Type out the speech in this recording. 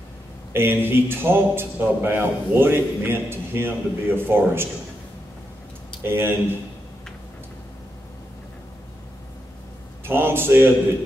And he talked about what it meant to him to be a forester. And Tom said that